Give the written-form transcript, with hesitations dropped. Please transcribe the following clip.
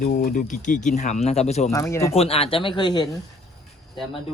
ดูกิกกี้กินหำนะท่านผู้ชม ทุกคนอาจจะไม่เคยเห็น แต่มาดู